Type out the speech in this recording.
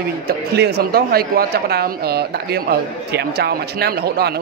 ទឹកភ្លៀងសំទោសហើយគាត់ចាប់ផ្ដើមដាក់វាត្រាំចោលមួយឆ្នាំរហូតដល់អាហ្នឹង។